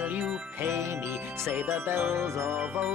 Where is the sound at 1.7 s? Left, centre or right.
Right.